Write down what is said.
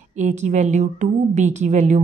ए की value 2, B की value.